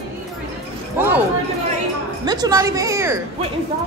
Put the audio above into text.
Who? Mitchell not even here. Wait, is